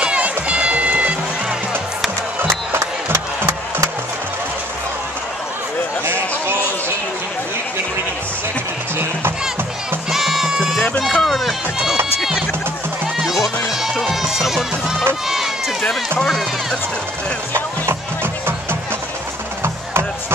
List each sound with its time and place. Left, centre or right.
0.0 s music: right
2.7 s music: right
10.1 s music: centre
10.8 s run: centre
17.8 s music: right